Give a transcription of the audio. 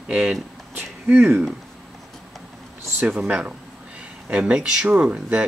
and 2 silver metal. And make sure that